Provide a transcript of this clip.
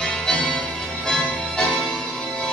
(no speech)